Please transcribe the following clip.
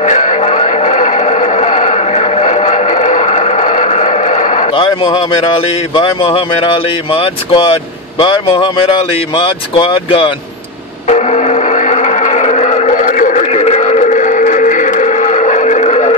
Bye, Muhammad Ali. Bye, Muhammad Ali. Mod Squad. Bye, Muhammad Ali. Mod Squad gone.